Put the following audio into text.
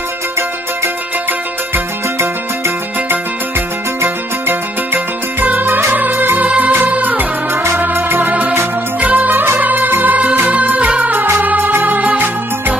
(no speech)